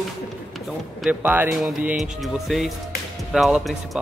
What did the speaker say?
Então preparem o ambiente de vocês para a aula principal.